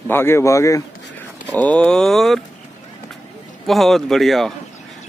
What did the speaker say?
भागे भागे और बहुत बढ़िया।